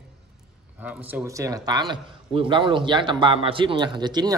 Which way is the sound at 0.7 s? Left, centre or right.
Centre.